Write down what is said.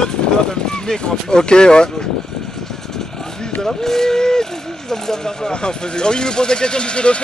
Tu fais là, filmer comment Ok, ouais. Alors il me pose la question, tu sais le.